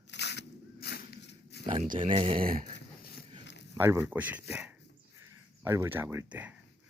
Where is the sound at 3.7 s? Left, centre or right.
Centre.